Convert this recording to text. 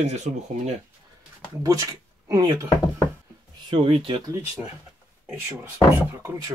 Особых у меня бочки нету. Все, видите, отлично. Еще раз все прокручиваю.